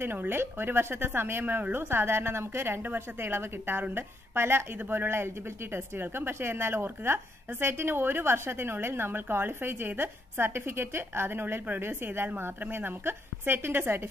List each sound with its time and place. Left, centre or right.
0.0 s a woman's voice: right